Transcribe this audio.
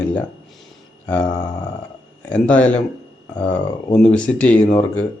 എന്തായാലും ഒന്ന് വിസിറ്റ് ചെയ്യുന്നവർക്ക്.